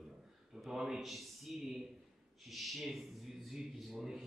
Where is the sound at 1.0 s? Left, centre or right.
Centre.